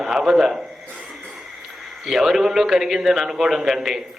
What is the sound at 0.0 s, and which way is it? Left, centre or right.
Speech, centre.